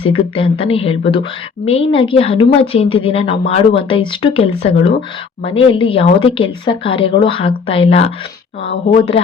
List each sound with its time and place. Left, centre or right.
0.0 s speech: left